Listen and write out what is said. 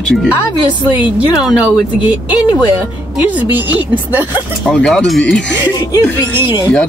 You get. Obviously, you don't know what to get anywhere. You just be eating stuff. Oh, God, to be eating. You just be eating. Yeah, I